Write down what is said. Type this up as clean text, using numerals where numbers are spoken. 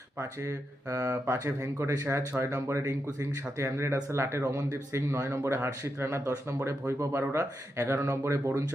পাঁচে ভেঙ্কটেশ আয়ার, 6 নম্বরে রিঙ্কু সিং, 7-এ অ্যান্ড্রে রাসেল, 8-এ রমনদীপ সিং, 9 নম্বরে হর্ষিত রানা, 10 নম্বরে বৈভব আরোরা, 11 নম্বরে বরুণ।